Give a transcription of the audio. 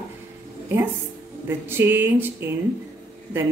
Yes, the change in the